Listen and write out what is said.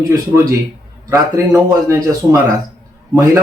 25 रोजी रात्री 9 वाजण्याच्या सुमारास महिला.